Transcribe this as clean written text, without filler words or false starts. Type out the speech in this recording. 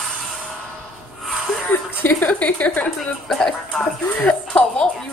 Do you hear the back? I want you.